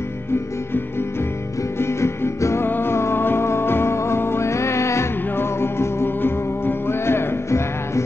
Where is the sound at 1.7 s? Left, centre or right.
Left.